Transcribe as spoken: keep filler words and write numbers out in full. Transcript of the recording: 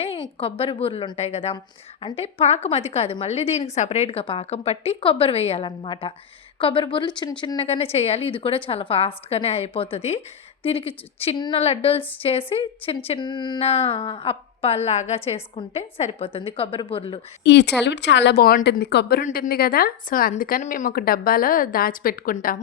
కొబ్బరి బూరెలు ఉంటాయి కదా, అంటే పాకం అది కాదు, మళ్ళీ దీనికి సపరేట్గా పాకం పట్టి కొబ్బరి వేయాలన్నమాట. కొబ్బరి బూరెలు చిన్న చిన్నగానే చేయాలి. ఇది కూడా చాలా ఫాస్ట్గానే అయిపోతుంది. దీనికి చిన్న లడ్డూల్స్ చేసి చిన్న చిన్న అప్పాలాగా చేసుకుంటే సరిపోతుంది కొబ్బరి బూరెలు. ఈ చలివిడి చాలా బాగుంటుంది, కొబ్బరి ఉంటుంది కదా, సో అందుకని మేము ఒక డబ్బాలో దాచిపెట్టుకుంటాము.